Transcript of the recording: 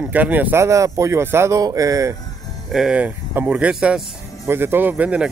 Carne asada, pollo asado, hamburguesas, pues de todo venden aquí.